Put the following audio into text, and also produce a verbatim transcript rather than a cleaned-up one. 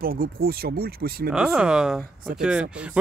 Pour GoPro sur boule, tu peux aussi le mettre dessus. Ah, ok. Moi